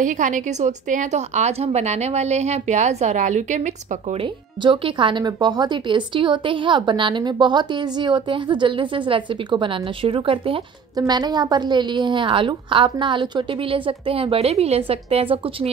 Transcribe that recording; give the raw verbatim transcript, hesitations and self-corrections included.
ही खाने की सोचते हैं। तो आज हम बनाने वाले हैं प्याज और आलू के मिक्स पकोड़े, जो कि खाने में बहुत ही टेस्टी होते हैं और बनाने में बहुत ईजी होते हैं। तो जल्दी से इस रेसिपी को बनाना शुरू करते हैं। तो मैंने यहाँ पर ले लिए हैं आलू। आप ना आलू छोटे भी ले सकते हैं, बड़े भी ले सकते हैं, ऐसा कुछ नहीं।